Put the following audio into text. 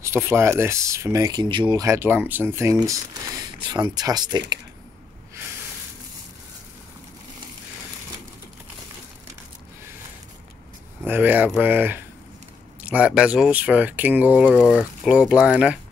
Stuff like this for making dual headlamps and things. It's fantastic. There we have light bezels for a King Ola or a Globeliner.